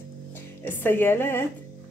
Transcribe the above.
السيالات.